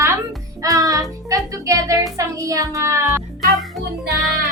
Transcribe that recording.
Kag together sang iyang apo na.